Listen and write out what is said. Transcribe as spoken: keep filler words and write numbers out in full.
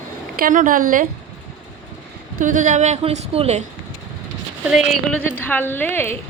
কেন ঢাললে? তুমি তো যাবে এখন স্কুলে, তাহলে এইগুলো যে ঢাললে।